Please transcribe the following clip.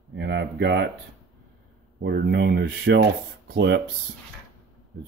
And I've got what are known as shelf clips that